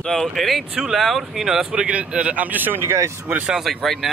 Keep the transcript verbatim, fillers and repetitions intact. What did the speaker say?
So it ain't too loud, you know, that's what it, uh, I'm just showing you guys what it sounds like right now.